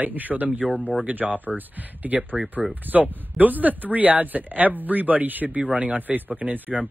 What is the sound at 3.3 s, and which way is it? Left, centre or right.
Speech, right.